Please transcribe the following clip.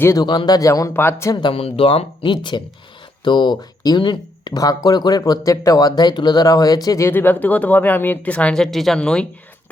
যে দোকানদার যেমন পাচ্ছেন তেমন দাম নিচ্ছেন। তো ইউনিট ভাগ করে করে প্রত্যেকটা অধ্যায় তুলে ধরা হয়েছে। যেহেতু ব্যক্তিগতভাবে আমি একটি সায়েন্সের টিচার নই।